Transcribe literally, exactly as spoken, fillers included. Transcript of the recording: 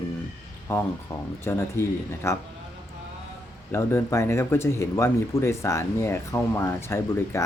ห้องของเจ้าหน้าที่นะครับ เราเดินไปนะครับก็จะเห็นว่ามีผู้โดยสารเนี่ยเข้ามาใช้บริการ